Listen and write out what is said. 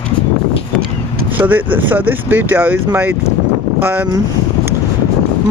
So this video is made.